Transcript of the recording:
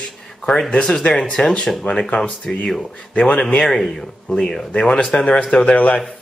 Card, this is their intention when it comes to you. They want to marry you, Leo. They want to spend the rest of their life.